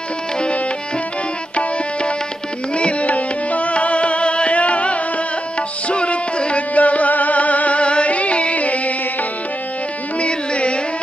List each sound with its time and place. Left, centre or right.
1.6 s tabla: left
2.7 s music: left
10.2 s music: left